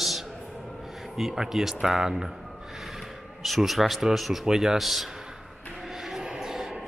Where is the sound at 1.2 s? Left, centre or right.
Centre.